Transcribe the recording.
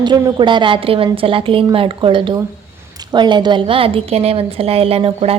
ಅಂದ್ರೂ ಕೂಡ ರಾತ್ರಿ ಒಂದ್ಸಲ ಕ್ಲೀನ್ ಮಾಡ್ಕೊಳ್ಳೋದು ಒಳ್ಳೆಯದು ಅಲ್ವಾ? ಅದಕ್ಕೇ ಒಂದ್ಸಲ ಎಲ್ಲನೂ ಕೂಡ.